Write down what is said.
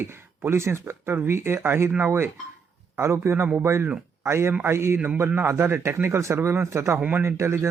Police inspector વી.એ. આહિરનાઓએ આરોપીઓના મોબાઈલનું IMEI નંબરના આધારે technical surveillance તથા હ્યુમન ઇન્ટેલિજન્સ.